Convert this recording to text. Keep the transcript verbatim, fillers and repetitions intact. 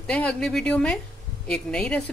मिलते हैं अगले वीडियो में एक नई रेसिपी।